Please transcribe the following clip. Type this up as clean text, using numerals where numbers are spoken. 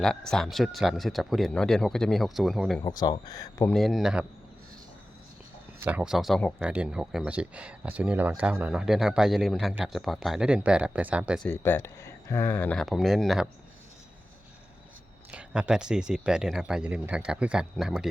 ละ 3 ชุดสลับในชุดจับผู้เด่นเนาะเด่น 6 ก็จะมี 60 61 62 ผมเน้นนะครับ นะ62 26นะเด่น6เนี่ยมาชิชุดนี้ระวัง9หน่อยเนาะเดินทางไปอย่าลืมทางกลับจะปลอดภัยและเด่น8 8 3 8 4 8 5นะครับผมเน้นนะครับ8 4 4 8เดินทางไปอย่าลืมทางกลับเพื่อกันนะบางที